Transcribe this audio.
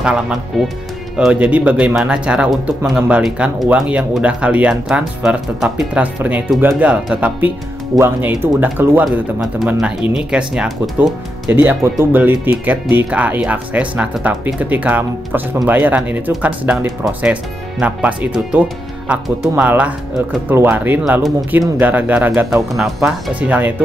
Pengalamanku. Jadi bagaimana cara untuk mengembalikan uang yang udah kalian transfer, tetapi transfernya itu gagal, tetapi uangnya itu udah keluar gitu teman-teman. Nah ini case-nya aku tuh, jadi aku tuh beli tiket di KAI Access. Nah tetapi ketika proses pembayaran ini tuh kan sedang diproses. Nah pas itu tuh aku tuh malah kekeluarin, lalu mungkin gara-gara gak tahu kenapa sinyalnya itu